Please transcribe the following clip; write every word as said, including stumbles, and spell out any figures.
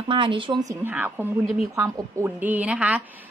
มากๆในช่วงสิงหาคมคุณจะมีความอบอุ่นดีนะคะ